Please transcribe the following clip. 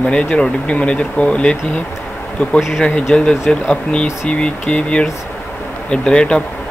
Manager और deputy manager को लेती हैं। तो कोशिश रहे जल्द अज़ जल्द अपनी CV careers@